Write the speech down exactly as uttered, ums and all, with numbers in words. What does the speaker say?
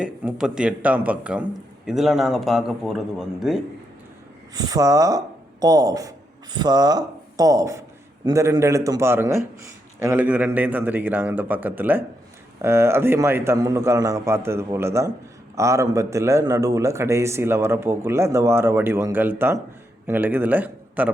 முப்பத்தி எட்டாம் பக்கம். இதில் நாங்கள் பார்க்க போகிறது வந்து ஃப காஃப், ஃப காஃப். இந்த ரெண்டு எழுத்தும் பாருங்கள், எங்களுக்கு இது ரெண்டையும் தந்திருக்கிறாங்க இந்த பக்கத்தில். அதே மாதிரி தான் முன்னுக்கால நாங்கள் பார்த்தது போல தான் ஆரம்பத்தில், நடுவில், கடைசியில் வரப்போக்குள்ள அந்த வார வடிவங்கள் தான் எங்களுக்கு இதில் தர.